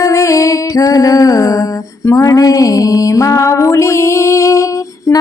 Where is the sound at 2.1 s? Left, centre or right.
Left.